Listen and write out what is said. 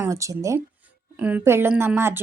వచ్చింది. పెళ్ళుందమ్మా.